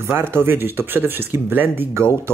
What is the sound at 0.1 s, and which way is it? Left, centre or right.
Speech, right.